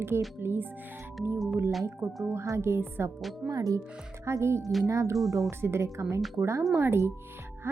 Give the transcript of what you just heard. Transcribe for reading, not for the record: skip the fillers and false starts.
Please ನೀವು like ಕೊಟ್ಟು ಹಾಗೆ ಸಪೋರ್ಟ್ ಮಾಡಿ. ಹಾಗೆ ಏನಾದರೂ ಡೌಟ್ಸ್ ಇದ್ದರೆ ಕಮೆಂಟ್ ಕೂಡ ಮಾಡಿ.